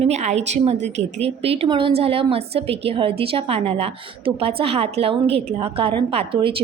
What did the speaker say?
मी आईची मदत घेतली. पीठ मळून झालं, मस्तपैकी हळदीच्या पानाला तुपाचा हात लावून घेतला, कारण पातोळी.